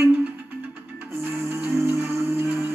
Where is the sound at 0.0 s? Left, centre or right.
Right.